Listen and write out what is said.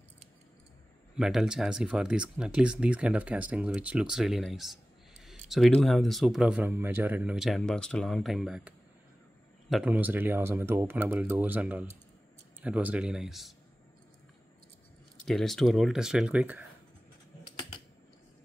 Metal chassis for these, at least these kind of castings, which looks really nice. So we do have the Supra from Majorette, which I unboxed a long time back. That one was really awesome with the openable doors and all. That was really nice. Okay, let's do a roll test real quick.